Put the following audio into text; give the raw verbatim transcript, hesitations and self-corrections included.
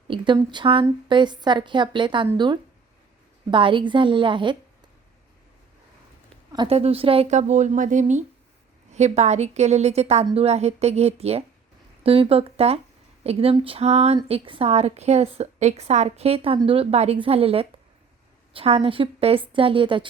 एकदम छान पेस्टसारखे आपले तांदूळ बारीक झालेले आहेत. आता दुसऱ्या एका बोलमध्ये मी हे बारीक केलेले जे तांदूळ आहेत ते घेते आहे. तुम्ही बघताय एकदम छान एक सारखे असं एकसारखे तांदूळ बारीक झालेले आहेत. छान अशी पेस्ट झाली आहे त्याची.